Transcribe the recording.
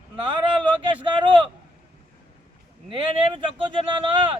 నారా లోకేష్ గారు, నేనేమి తక్కువ తిన్నానో?